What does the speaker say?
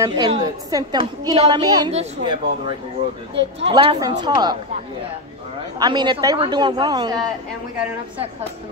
And sent them, you know what I mean? You have all the right in the world to laugh and talk. Yeah. All right. I mean, if they were doing wrong. And we got an upset customer.